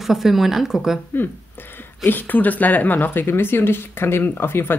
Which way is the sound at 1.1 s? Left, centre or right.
Left.